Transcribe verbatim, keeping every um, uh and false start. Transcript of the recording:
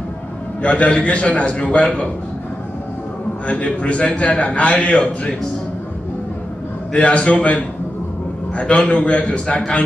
Your delegation has been welcomed and they presented an array of drinks. There are so many. I don't know where to start counting.